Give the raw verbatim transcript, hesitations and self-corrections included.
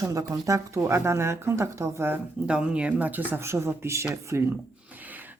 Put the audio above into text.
Do kontaktu, a dane kontaktowe do mnie macie zawsze w opisie filmu.